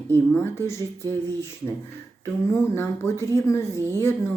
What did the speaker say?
І мати життя вічне. Тому нам потрібно з'єднувати.